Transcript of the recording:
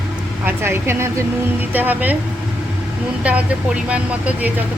আচ্ছা, এখানে হচ্ছে নুন দিতে হবে। নুনটা হচ্ছে পরিমাণ মতো, যে যত।